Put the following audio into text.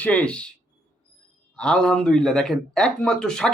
শেষ। আলহামদুলিল্লাহ। দেখেন একমাত্র।